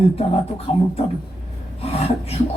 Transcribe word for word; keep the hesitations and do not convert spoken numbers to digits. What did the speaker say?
있다가 또 감옥 다 아, 죽.